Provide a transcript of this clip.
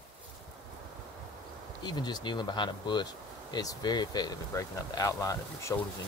Even just kneeling behind a bush, it's very effective at breaking up the outline of your shoulders and